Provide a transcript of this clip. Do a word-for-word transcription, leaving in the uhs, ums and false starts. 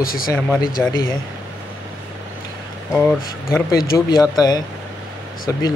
कोशिशें हमारी जारी है और घर पे जो भी आता है सभी।